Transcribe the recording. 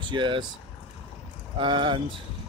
Years, and